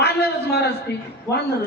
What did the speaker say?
वानरच महाराज, ते वानर.